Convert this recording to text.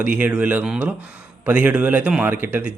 17,500, 17,000 అయితే మార్కెట్ అయితే.